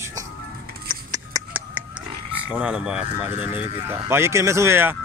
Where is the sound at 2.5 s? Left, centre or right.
Centre.